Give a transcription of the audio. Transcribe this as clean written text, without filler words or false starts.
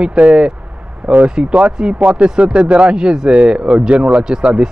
Anumite situații poate să te deranjeze genul acesta de